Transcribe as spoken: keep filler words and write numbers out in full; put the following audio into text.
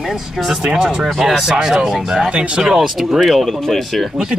Is this the entrance ramp? All the Yeah, I think so. signs are blown down. I think so. Look at all this debris all over the place here. Look at